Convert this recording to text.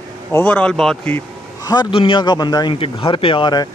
Overall बात की, हर दुनिया का बंदा इनके घर पे आ रहा है।